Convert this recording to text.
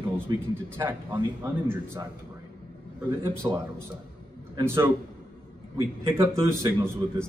We can detect on the uninjured side of the brain, or the ipsilateral side. And so we pick up those signals with this